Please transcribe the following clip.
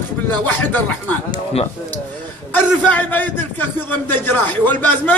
بالله وحد الرحمن. نعم. الرفاعي ما يدركك في ضمد جراحي، والباز ما.